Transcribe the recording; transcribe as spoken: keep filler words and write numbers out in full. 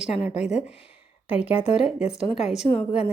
ആണ് കേട്ടോ ഇത്. കഴിക്കാത്തവർ ജസ്റ്റ് ഒന്ന് കഴിച്ച് നോക്കുക.